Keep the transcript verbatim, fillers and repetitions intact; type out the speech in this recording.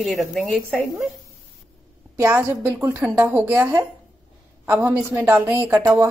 लिए रख देंगे एक साइड में। प्याज अब बिल्कुल ठंडा हो गया है। अब हम इसमें डाल रहे हैं कटा हुआ।